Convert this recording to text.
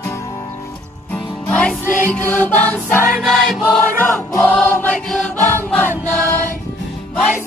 Maislwi kwbang sarnai borok bo mai kwbang mannai.